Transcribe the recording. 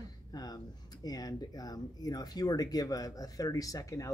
You know, if you were to give a 30-second